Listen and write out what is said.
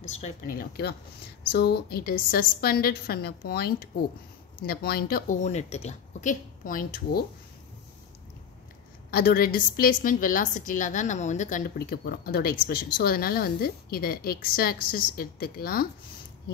Destroy பண்ணிடலாம், ஓகேவா? So it is suspended from a point O. இந்த பாயிண்ட்டை ஓன்னு எடுத்துக்கலாம். ஓகே, பாயிண்ட் ஓ. அதோட டிஸ்பிளேஸ்மெண்ட் வெலாசிட்டியில் தான் நம்ம வந்து கண்டுபிடிக்க போகிறோம் அதோட எக்ஸ்பிரஷன். ஸோ அதனால் வந்து இதை எக்ஸ் ஆக்சிஸ் எடுத்துக்கலாம்.